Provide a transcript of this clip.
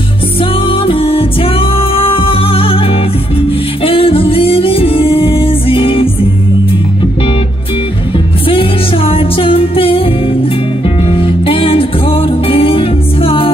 Summertime and the living is easy. The fish are jumping and the cotton is high.